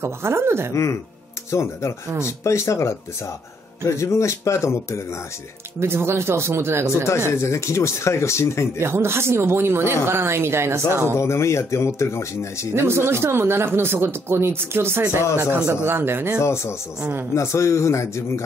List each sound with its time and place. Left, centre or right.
0.0 s speech: right
1.5 s speech: left
5.8 s speech: right
7.1 s speech: left
8.7 s speech: right
11.1 s speech: left
12.7 s speech: right
16.3 s speech: left